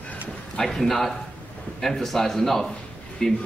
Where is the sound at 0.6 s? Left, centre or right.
Centre.